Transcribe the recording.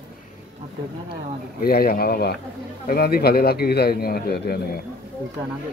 Update-nya saya mati. Iya, nggak apa-apa. Tapi nanti balik lagi bisa ini Mas ya, dia ya. Bisa nanti.